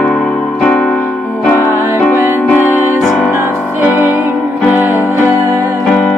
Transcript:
Why, when there's nothing there?